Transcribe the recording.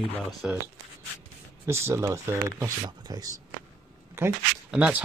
Lower third. This is a lower third, not an uppercase. Okay, and that's